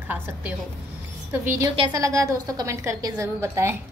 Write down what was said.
खा सकते हो। तो वीडियो कैसा लगा दोस्तों कमेंट करके ज़रूर बताएं।